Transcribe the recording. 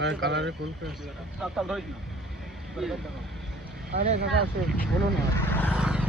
কালারে কোন? আরে কাকা, সে বলো না।